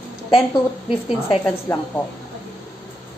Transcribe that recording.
10 to 15 seconds lang po.